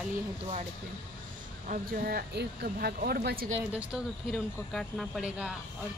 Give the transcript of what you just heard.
लिए हैं द्वार पे। अब जो है एक भाग और बच गए हैं दोस्तों, तो फिर उनको काटना पड़ेगा। और।